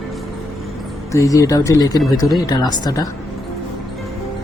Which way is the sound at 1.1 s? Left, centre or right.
Centre.